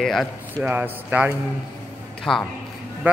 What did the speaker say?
At starting time.